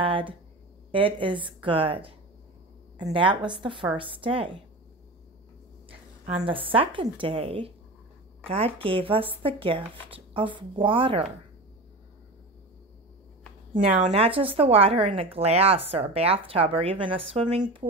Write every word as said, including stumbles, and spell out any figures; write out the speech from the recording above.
"It is good." And that was the first day. On the second day, God gave us the gift of water. Now, not just the water in a glass or a bathtub or even a swimming pool.